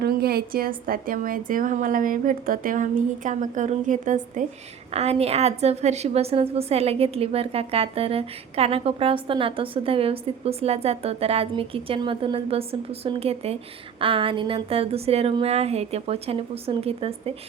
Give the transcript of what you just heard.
करून घ्यायची असतात. त्यामुळे जेव्हा मला वेळ भेटतो तेव्हा मी ही कामं करून घेत असते. आणि आज फरशी बसूनच पुसायला घेतली बरं का, का तर कानाकोपरा असतो ना तो सुद्धा व्यवस्थित पुसला जातो. तर आज मी किचनमधूनच बसून पुसून घेते आणि नंतर दुसरे रूम आहे ते पोछाने पुसून घेत असते.